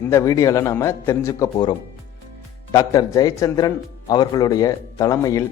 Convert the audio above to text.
இந்த வீடியோவில் நாம் தெரிஞ்சுக்க போகிறோம். டாக்டர் ஜெயச்சந்திரன் அவர்களுடைய தலைமையில்.